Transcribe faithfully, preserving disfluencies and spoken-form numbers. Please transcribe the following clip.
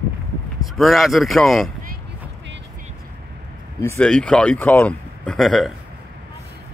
Sprint out to the cone. Thank you for paying attention. You said you caught you caught him.